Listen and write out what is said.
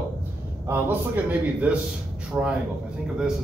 Let's look at maybe this triangle. If I think of this